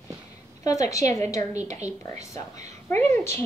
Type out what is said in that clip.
Feels like she has a dirty diaper, so we're gonna change.